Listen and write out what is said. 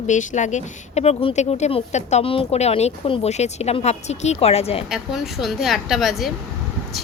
বেশ লাগে। এরপর ঘুম থেকে উঠে মুখটা তম করে অনেকক্ষণ বসেছিলাম, ভাবছি কি করা যায়। এখন সন্ধে 8টা বাজে।